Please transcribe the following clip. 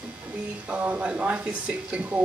We are like, life is cyclical.